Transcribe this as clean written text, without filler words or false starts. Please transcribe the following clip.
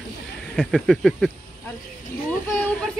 और धूप ऊपर से।